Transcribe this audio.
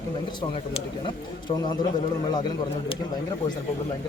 ഭയങ്കര സ്ട്രോങ് ആയിട്ട് വന്നിരിക്കുകയാണ്. സ്ട്രോങ് ആകുന്തോറും ബലൂൺ തമ്മിലുള്ള അകലം കുറഞ്ഞുകൊണ്ടിരിക്കും. ഭയങ്കര ഫോഴ്സ് അനുഭവപ്പെടും, ഭയങ്കര.